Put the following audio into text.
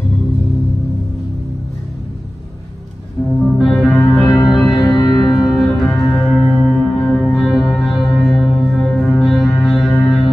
(no speech)